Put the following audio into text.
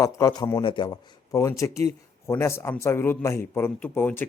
तात्काळ थांबवण्यात यावा. पवनचक्की होण्यास आमचा विरोध नाही, परंतु पवनचक्की.